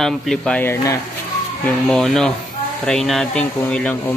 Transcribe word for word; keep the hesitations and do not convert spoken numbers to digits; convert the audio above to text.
Amplifier na, yung mono. Try natin kung ilang ohm.